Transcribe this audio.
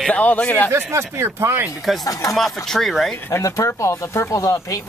Oh, look at that. This must be your pine because it come off a tree, right? And the purple's paint.